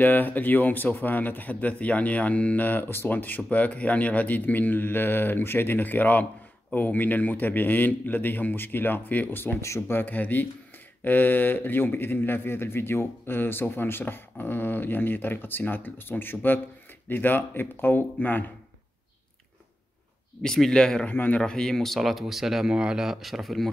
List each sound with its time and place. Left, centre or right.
0.0 s a man's voice: left
20.4 s speech: centre
21.1 s speech: left
21.4 s speech: centre